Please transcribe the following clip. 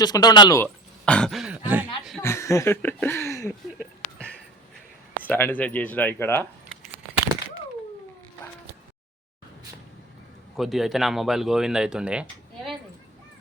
చూసుకుంటూ ఉండాలి నువ్వు. స్టాండ్ సెట్ చేసిన ఇక్కడ కొద్దిగా అయితే నా మొబైల్ గోవింద్ అవుతుండే. ఏమైంది?